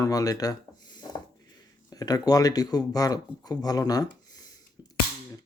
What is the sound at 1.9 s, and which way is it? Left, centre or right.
Speech, left.